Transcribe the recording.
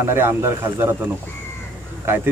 आमदार खासदार आता नको. काहीतरी.